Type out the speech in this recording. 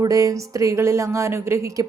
സ്ത്രീകളിൽ അങ്ങ് അനുഗ്രഹിക്കപ്പെട്ടവളാകുന്നു.